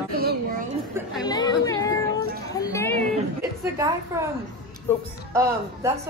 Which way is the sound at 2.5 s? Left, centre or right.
Centre.